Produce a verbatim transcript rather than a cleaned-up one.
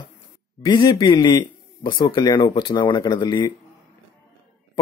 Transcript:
ಬಿಜೆಪಿಯಲ್ಲಿ ಬಸವ ಕಲ್ಯಾಣ ಉಪಚುನಾವಣಾ ಕಣದಲ್ಲಿ.